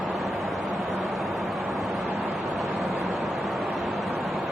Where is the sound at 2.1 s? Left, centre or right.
Right.